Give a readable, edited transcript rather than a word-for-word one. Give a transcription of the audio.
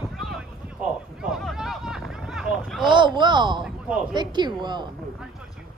좋다, 좋다. 좋다, 좋다. 어, 뭐야? 좋다. 백킬 뭐야?